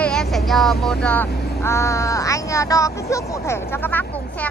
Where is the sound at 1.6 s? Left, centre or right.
Centre.